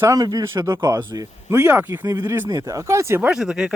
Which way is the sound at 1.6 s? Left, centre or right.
Right.